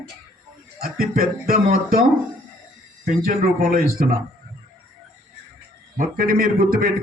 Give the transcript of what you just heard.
అతి పెద్ద మొత్తం పింఛన్ రూపంలో ఇస్తున్నాం. ఒక్కటి మీరు గుర్తుపెట్టు.